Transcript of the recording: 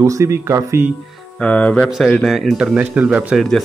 दूसरी भी काफ़ी वेबसाइट हैं, इंटरनेशनल वेबसाइट जैसे।